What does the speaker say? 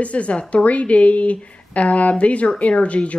This is a 3D, these are energy